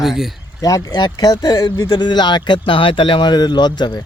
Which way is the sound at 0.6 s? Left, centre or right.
Left.